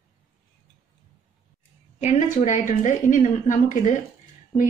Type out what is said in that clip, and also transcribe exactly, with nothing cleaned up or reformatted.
എണ്ണ ചൂടായിട്ടുണ്ട്. ഇനി നമുക്കിത്.